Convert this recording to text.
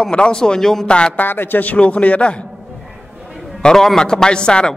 ម្ដងសួរញោមតាតាដែលចេះឆ្លោះគ្នាដែរ រំមកក្បាច់សារ។